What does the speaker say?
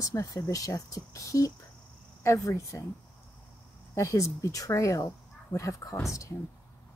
Mephiboseth to keep everything that his betrayal would have cost him.